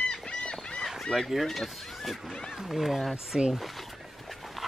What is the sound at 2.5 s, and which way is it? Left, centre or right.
Speech, centre.